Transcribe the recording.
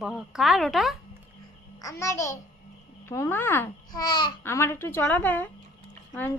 কার ওটা? আমাদের। তোমার? হ্যাঁ। আমার একটু চড়াবে?